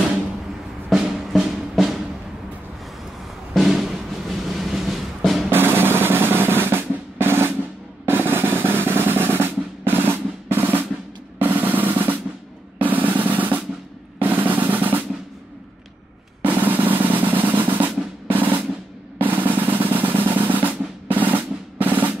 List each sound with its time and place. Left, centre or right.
0.9 s music: centre
3.5 s music: centre
5.5 s drum roll: right
8.0 s drum: right
11.3 s drum roll: right
16.4 s drum roll: right